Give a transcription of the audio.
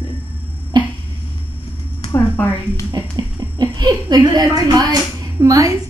Poor Barty. Like, that's my.